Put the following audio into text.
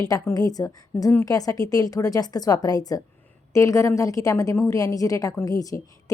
टाकून घ्यायचं. झुणक्यासाठी तेल थोडं जास्तच वापरायचं. तेल गरम झालं की त्यामध्ये मोहरी आणि जिरे टाकून घ्यायचे.